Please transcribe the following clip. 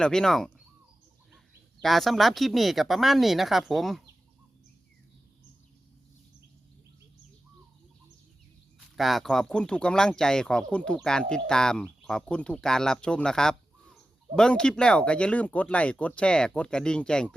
แล้วพี่น้อง กาสำหรับคลิปนี้กับประมาณนี้นะครับผม กาขอบคุณทุกกำลังใจ ขอบคุณทุกการติดตาม ขอบคุณทุกการรับชมนะครับ เบิ้งคลิปแล้วก็อย่าลืมกดไลค์กดแชร์กดกระดิ่งแจ้ง